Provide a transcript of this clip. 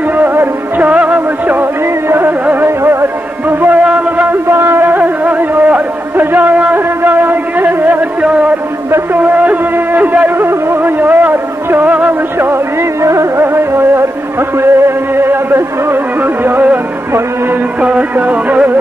یار چاو شاوی یار ببایان غمبار یار هەژار داگرت یار بەسۆزی دەروون یار چاو شاوی یار ئەخوێنێ بەسوود یار.